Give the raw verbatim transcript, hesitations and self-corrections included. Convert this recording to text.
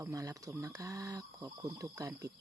มารับชมนะคะ ขอบคุณทุกการติด